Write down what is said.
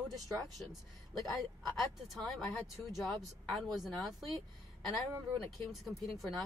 Distractions. Like, at the time I had two jobs and was an athlete, and I remember when it came to competing for